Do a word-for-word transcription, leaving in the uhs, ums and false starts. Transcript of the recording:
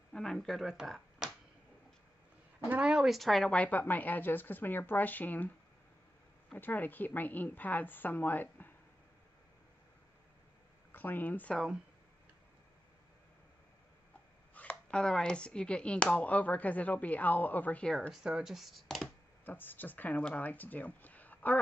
And I'm good with that. And then I always try to wipe up my edges 'cause when you're brushing, I try to keep my ink pads somewhat clean. So otherwise you get ink all over 'cause it'll be all over here. So just, that's just kind of what I like to do. All right.